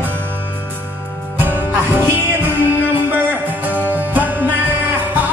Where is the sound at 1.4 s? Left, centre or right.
Right.